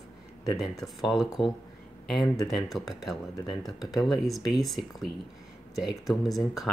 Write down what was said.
the dental follicle and the dental papilla. The dental papilla is basically the ectomesenchyme.